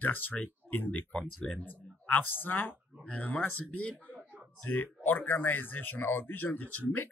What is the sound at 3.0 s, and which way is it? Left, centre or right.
A man's voice, left.